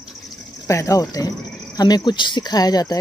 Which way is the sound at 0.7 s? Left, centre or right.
Left.